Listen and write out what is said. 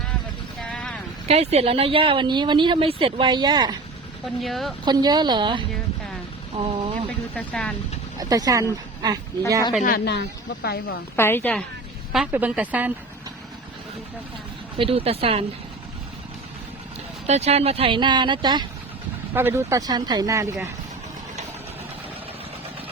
สวัสดีจ้า ใกล้เสร็จแล้วนะย่าวันนี้ วันนี้ทำไมเสร็จไวย่า คนเยอะ คนเยอะเหรอ คนเยอะจ้า อ๋อ เดี๋ยวไปดูตาซาน ตาชันอ่ะเดี๋ยวย่าไปเลย นะว่าไปบ่ ไปจ้ะไปเบิ่งตาซาน ไปดูตาซาน ไปดูตาซานตาชานมาไถนานะจ๊ะไปดูตาชานไถนาดีกว่า